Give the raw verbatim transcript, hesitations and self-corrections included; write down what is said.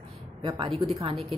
व्यापारी को दिखाने के।